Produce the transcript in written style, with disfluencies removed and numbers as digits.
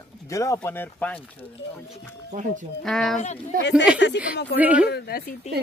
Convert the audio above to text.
Yo le voy a poner Pancho de nombre. Pancho. Ah. Este es así como color, así.